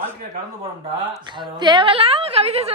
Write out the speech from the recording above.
வாழ்க்கையில கடந்து போறோம்டா. அதுல வந்து தேவையில்லாம கவிதை.